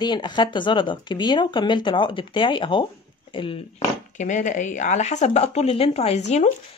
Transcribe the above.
بعدين اخدت زردة كبيرة وكملت العقد بتاعي اهو، الكمالة على حسب بقى الطول اللي انتوا عايزينه.